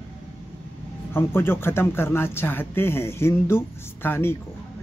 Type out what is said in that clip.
हमको जो ख़त्म करना चाहते हैं हिंदुस्तानी को।